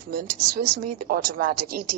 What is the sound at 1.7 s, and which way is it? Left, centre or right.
Speech, right.